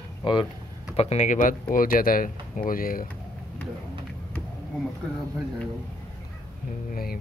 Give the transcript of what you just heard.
और पकने के बाद और ज़्यादा हो जाएगा। वो मत कर, भर जाएगा। नहीं।